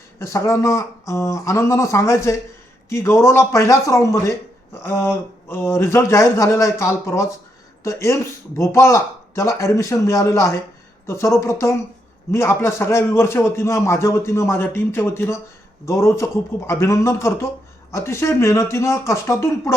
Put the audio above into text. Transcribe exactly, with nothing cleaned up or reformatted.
या सगळ्यांना अ, आनंदानं सांगायचं आहे की गौरवला पहिल्याच राऊंडमध्ये रिझल्ट जाहीर झालेला आहे काल परवाच. तर एम्स भोपाळला त्याला ॲडमिशन मिळालेलं आहे. तर सर्वप्रथम मी आपल्या सगळ्या व्ह्युअर्सच्या वतीनं, माझ्या वतीनं, माझ्या टीमच्या वतीनं गौरवचं खूप खूप अभिनंदन करतो. अतिशय मेहनतीनं, कष्टातून पुढं.